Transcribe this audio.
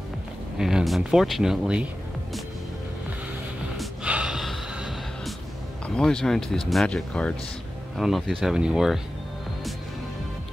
And unfortunately, I'm always running into these magic cards. I don't know if these have any worth.